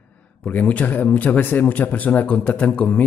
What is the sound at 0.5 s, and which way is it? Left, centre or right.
A man's voice, left.